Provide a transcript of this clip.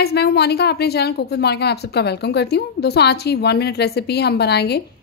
मैं हूं मोनिका, अपने channel cook with Monika में आप सबका welcome करती हूं। दोस्तों आज की 1 मिनट रेसिपी हम बनाएंगे।